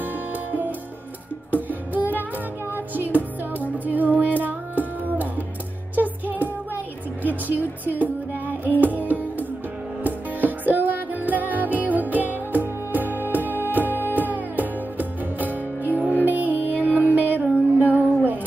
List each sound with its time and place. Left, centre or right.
0.0 s music: right